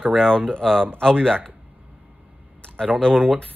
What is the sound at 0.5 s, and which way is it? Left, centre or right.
Speech, centre.